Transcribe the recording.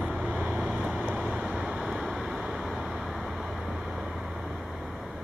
(no speech)